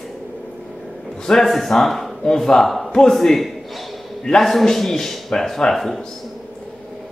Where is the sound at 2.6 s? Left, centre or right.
Centre.